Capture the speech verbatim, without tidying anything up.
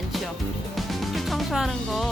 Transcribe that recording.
많죠. 청소하는 거.